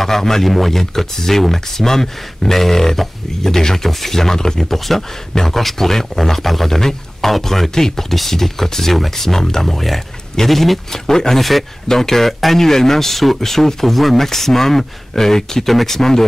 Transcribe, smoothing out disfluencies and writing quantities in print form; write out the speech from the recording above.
Rarement les moyens de cotiser au maximum, mais bon, il y a des gens qui ont suffisamment de revenus pour ça. Mais encore, je pourrais, on en reparlera demain, emprunter pour décider de cotiser au maximum dans mon REER. Il y a des limites. Oui, en effet. Donc, annuellement, s'ouvre pour vous un maximum qui est un maximum de